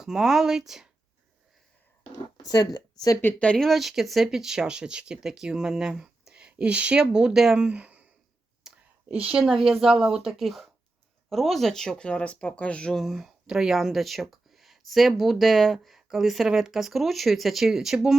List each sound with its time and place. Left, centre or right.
0.0 s speech: centre
2.4 s speech: left
3.3 s speech: centre
3.7 s speech: centre; by 8.0 s right
8.7 s whispering: centre
9.0 s speech: centre
9.4 s speech: centre
13.0 s speech: centre